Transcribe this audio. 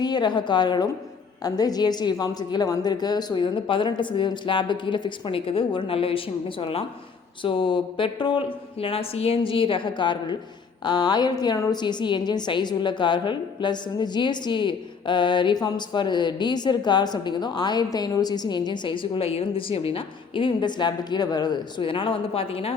சிறிய ரக கார்களும் அந்த ஜிஎஸ்டி ரிஃபார்ம்ஸு கீழே வந்திருக்கு. ஸோ இது வந்து 18% ஸ்லாபு கீழே ஃபிக்ஸ் பண்ணிக்கிறது ஒரு நல்ல விஷயம் அப்படின்னு சொல்லலாம். ஸோ பெட்ரோல் இல்லைனா சிஎன்ஜி ரக கார்கள், 1200 CC engine size உள்ள கார்கள், ப்ளஸ் வந்து GST reforms for diesel cars அப்படிங்கிறதும் 1500 சிசி என்ஜின் சைஸுக்குள்ளே இருந்துச்சு அப்படின்னா இது இந்த ஸ்லாப்பு கீழே வருது. ஸோ இதனால் வந்து பார்த்தீங்கன்னா